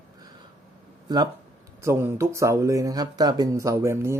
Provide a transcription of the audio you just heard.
รับส่งทุกเสาเลยนะครับ ถ้าเป็นเสาแบบนี้